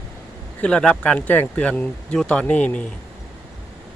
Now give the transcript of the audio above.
คือระดับการแจ้งเตือนอยู่ตอนนี้นี่